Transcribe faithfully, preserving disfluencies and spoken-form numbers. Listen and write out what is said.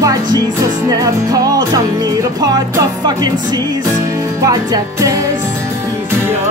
Why Jesus never called on me to part the fucking seas. Why death is easier.